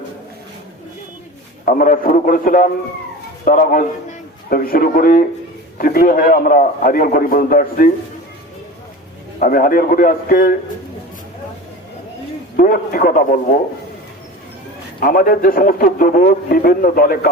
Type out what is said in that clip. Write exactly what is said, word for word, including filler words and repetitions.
আমরা শুরু করেছিলাম তারাগঞ্জ থেকে শুরু করি চিকলি হয়ে আমরা হারিয়ালকুড়ি পর্যন্ত আসছি। আমি হারিয়ালকুড়ি আজকে দু একটি কথা বলবো। আমাদের যে সমস্ত যুবক বিভিন্ন দলে।